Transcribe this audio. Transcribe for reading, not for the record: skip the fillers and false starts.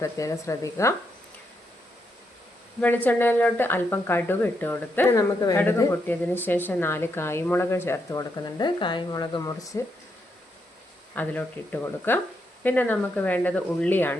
പ്രത്യേകം ശ്രദ്ധിക്കുക. വെളിച്ചെണ്ണയിലോട്ട് അല്പം കടുക് ഇട്ട് കൊടുത്ത് നമുക്ക് കടുക് പൊട്ടിയതിന് ശേഷം 4 കായ്മുളക് ചേർത്ത് കൊടുക്കുന്നുണ്ട്. കായ്മുളക് മുറിച്ച് അതിലോട്ട് ഇട്ട് കൊടുക്കുക. പിന്നെ നമുക്ക് വേണ്ടത് ഉള്ളിയാണ്.